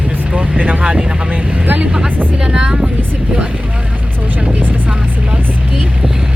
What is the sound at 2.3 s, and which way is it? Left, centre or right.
Speech, right.